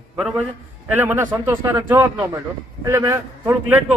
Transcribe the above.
બરોબર છે? એટલે મને સંતોષકારક જવાબ ન મળ્યો, એટલે મેં થોડુંક let go.